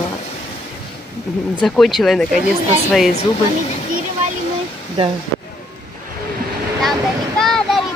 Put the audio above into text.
Закончила я наконец-то свои зубы. Помедитировали мы. Да. Там далеко.